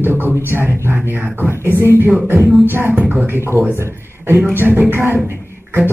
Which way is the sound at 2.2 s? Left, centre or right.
Right.